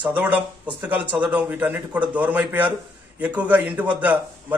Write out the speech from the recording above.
చదవడం, పుస్తకాలు చదవడం వీటన్నిటి కూడా దూరం అయిపోయారు. ఎక్కువగా ఇంటి వద్ద.